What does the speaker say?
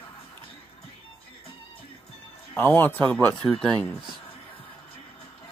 I want to talk about two things.